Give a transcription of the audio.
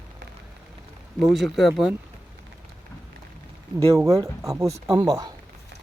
बघू शकतो आपण देवगड हापूस आंबा.